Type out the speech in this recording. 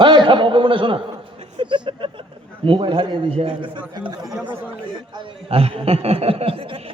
এই খাবো মনে শোনা, মোবাইল হারিয়ে দিছে।